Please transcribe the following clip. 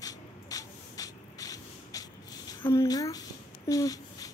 हम ना।